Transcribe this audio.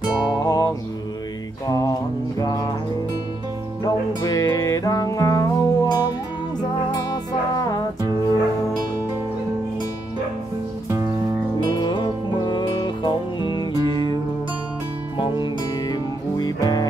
Có người con gái đông về đang áo ấm ra xa trường, ước mơ không nhiều, mong niềm vui bé.